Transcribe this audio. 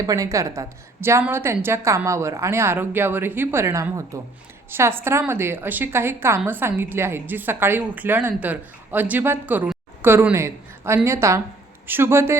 पणे करतात, ज्यामुळं त्यांच्या कामावर आणि आरोग्यावरही परिणाम होतो. शास्त्रामध्ये अशी काही कामं सांगितली आहेत जी सकाळी उठल्यानंतर अजिबात करू नयेत, अन्यथा शुभ ते.